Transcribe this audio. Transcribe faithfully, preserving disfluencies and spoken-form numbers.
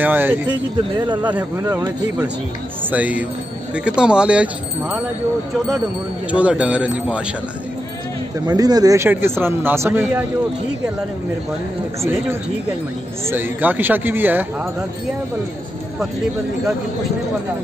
होया जी? इत्थे जी दमेल अल्लाह ने हुक्म नाल हुण इत्थे ही बनसी। सही। ते कितना माल है अज? माल है जो चौदह डंगर जी। चौदह डंगर हैं जी, माशाअल्लाह जी। ते मंडी ने रेट शेट किस तरह मुनासिब है? मंडी जो ठीक है, अल्लाह ने मेहरबानी जो ठीक है मंडी। सही। गाहकी शाकी भी है? हाँ गाहकी है, पर पतली पतली गाहकी कुछ नहीं।